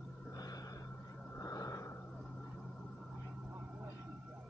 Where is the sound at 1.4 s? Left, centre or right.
Left.